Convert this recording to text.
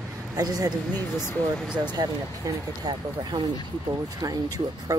I just had to leave the store because I was having a panic attack over how many people were trying to approach.